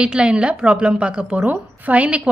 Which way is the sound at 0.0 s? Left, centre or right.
Centre.